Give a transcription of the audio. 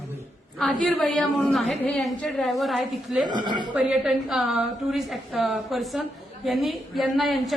आदिर भैया म्हणून आहेत, हे यांचे ड्रायव्हर आहेत इथले पर्यटन टुरिस्ट पर्सन. यांना यांच्या.